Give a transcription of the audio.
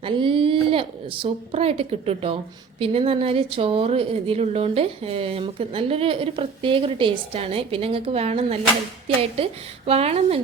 നല്ല സൂപ്പറായിട്ട് കിട്ടും കേട്ടോ. പിന്നെന്ന് പറഞ്ഞാൽ ചോറ് ഇതിലുള്ളതുകൊണ്ട് നമുക്ക് നല്ലൊരു പ്രത്യേക ഒരു ടേസ്റ്റാണ്. പിന്നെ നിങ്ങൾക്ക് വേണം നല്ല ഹെൽത്തി ആയിട്ട് വേണമെന്നുണ്ടെങ്കിൽ.